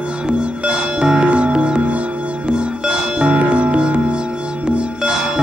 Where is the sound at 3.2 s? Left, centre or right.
Right.